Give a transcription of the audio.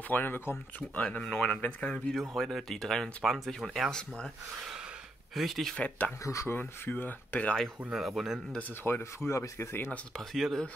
Freunde, willkommen zu einem neuen Adventskalender-Video. Heute die 23 und erstmal richtig fett Dankeschön für 300 Abonnenten. Das ist heute früh, habe ich es gesehen, dass es passiert ist.